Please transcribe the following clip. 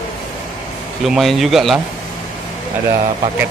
Lumayan juga lah. Ada paket.